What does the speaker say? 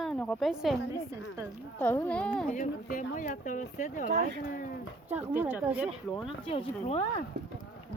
Nyuam qhuav 3 xees tawm xwb ne. Tsis pluav.